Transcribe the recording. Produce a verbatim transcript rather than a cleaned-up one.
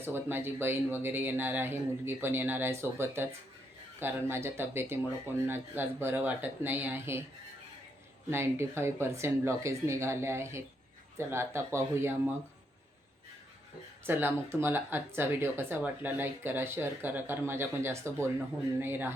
सोबत माझी बहीण वगैरे येणार आहे, मुलगी पण येणार आहे सोबतच, कारण माझ्या तब्येतीमुळं कोणालाच बरं वाटत नाही आहे. Ninety five percent blockage निघाले आहेत. चला आता पाहूया मग. चला मग, तुम्हाला आजचा व्हिडिओ कसा वाटला लाईक करा, शेअर करा, कारण माझ्याकडून जास्त बोलणं होऊन नाही राहत.